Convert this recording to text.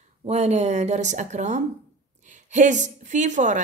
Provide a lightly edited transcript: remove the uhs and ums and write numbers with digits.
وين درس أكرم؟ His favorite.